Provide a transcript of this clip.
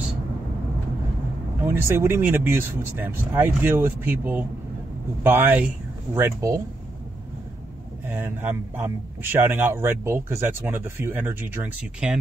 And when you say, what do you mean abuse food stamps? I deal with people who buy Red Bull, and I'm shouting out Red Bull because that's one of the few energy drinks you can